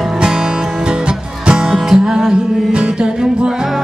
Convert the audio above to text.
Kahit ano.